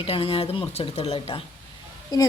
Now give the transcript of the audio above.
ഞാനത് മുറിച്ചെടുത്തുള്ളത് കേട്ടോ. ഇനി.